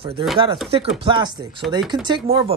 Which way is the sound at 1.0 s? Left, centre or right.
Centre.